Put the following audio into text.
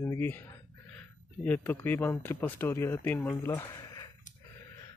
ज़िंदगी। ये तकरीबन ट्रिपल स्टोरी है, 3 मंजिला।